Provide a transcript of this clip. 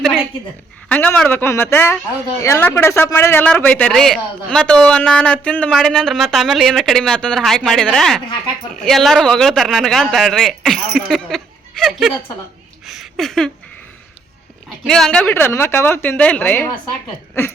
ಹಾಕಿದ್ದು. ಹಂಗ ಮಾಡ್ಬೇಕು ಮತ್ತೆ. ಹೌದು. ಎಲ್ಲ ಕೂಡ ಸಪ್ ಮಾಡಿದ್ರೆ ಎಲ್ಲಾರು ಬೈತಾರ್ರಿ. ಮತ್ತು ನಾನು ತಿಂದು ಮಾಡಿನಂದ್ರ ಮತ್ತೆ ಆಮೇಲೆ ಏನಾರ ಕಡಿಮೆ ಆತಂದ್ರ ಹಾಕಿ ಮಾಡಿದ್ರ ಹಾಕಾಕ್ ಬರ್ತದೆ. ಎಲ್ಲಾರು ಹೊಗಳ್ತಾರ ನನಗ ಅಂತಾಳ್ರಿ. ಹೌದೌದು, ಅಕ್ಕಿದ ಚಲೋ. ನೀವ್ ಹಂಗ ಬಿಟ್ರಲ್ಮ, ಕಬಾಬ್ ತಿಂದೇ ಇಲ್ರಿ? ಸಾಕು.